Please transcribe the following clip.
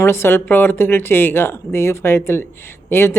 നമ്മൾ സൽപ്രവർത്തികൾ ചെയ്യുക, ദൈവഭയത്തിൽ ദൈവത്തിന്.